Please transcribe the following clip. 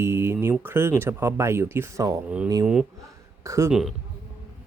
4 นิ้วครึ่ง เฉพาะใบอยู่ที่ 2 นิ้ว ครึ่ง